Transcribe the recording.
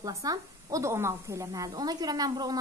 Toplasam, o da 16 eləməlidir. Ona görə mən bura 16.